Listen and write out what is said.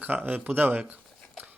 pudełek.